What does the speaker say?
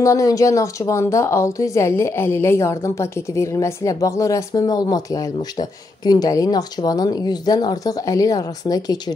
Bundan öncə Naxçıvanda 650 əlilə yardım paketi verilməsi ilə bağlı rəsmi məlumat yayılmışdı. Gündəlik Naxçıvanın 100-dən artıq əlil arasında keçirdiyi.